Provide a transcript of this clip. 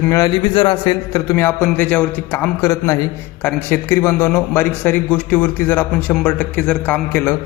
मिळाली बी जर असेल तर तुम्ही आपण त्याच्यावरती काम करत नाही. कारण शेतकरी बांधवांनो, बारीक सारीक गोष्टीवरती जर आपण 100% जर काम केलं.